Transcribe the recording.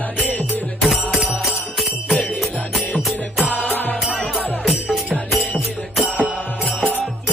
नेशील का? शिर्डीला नेशील का? शिर्डीला नेशील का?